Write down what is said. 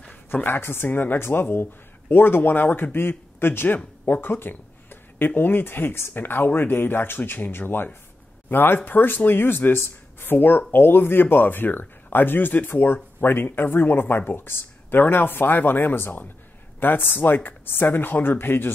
from accessing that next level, or the 1 hour could be the gym or cooking. It only takes an hour a day to actually change your life. Now, I've personally used this for all of the above here. I've used it for writing every one of my books. There are now 5 on Amazon. That's like 700 pages.